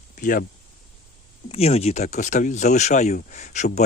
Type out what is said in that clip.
Я іноді так залишаю, щоб